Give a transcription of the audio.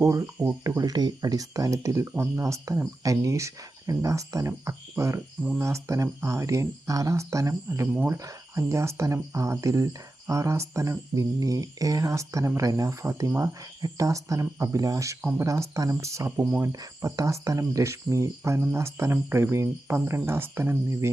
ഇപ്പോൾ വോട്ടുകളുടെ അടിസ്ഥാനത്തിൽ ഒന്നാം സ്ഥാനം അനീഷ്, രണ്ടാം സ്ഥാനം അക്ബർ, മൂന്നാം സ്ഥാനം ആര്യൻ, നാലാം സ്ഥാനം അനുമോൾ, അഞ്ചാം സ്ഥാനം ആദിൽ, ആറാം സ്ഥാനം ബിന്നി, ഏഴാം സ്ഥാനം റെന ഫാത്തിമ, എട്ടാം സ്ഥാനം അഭിലാഷ്, ഒമ്പതാം സ്ഥാനം സാബുമോൻ, 10-ാം സ്ഥാനം ലക്ഷ്മി, 11-ാം സ്ഥാനം പ്രവീൺ, 12-ാം സ്ഥാനം നിവിൻ.